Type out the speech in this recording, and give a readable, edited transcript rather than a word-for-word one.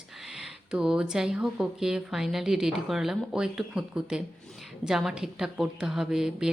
তো যাই হোক, ওকে ফাইনালি রেডি করালাম। ও একটু খুঁতখুঁতে, জামা ঠিকঠাক পরতে হবে, বেল্ট।